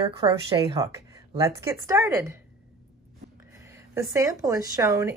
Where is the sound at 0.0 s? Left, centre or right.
Right.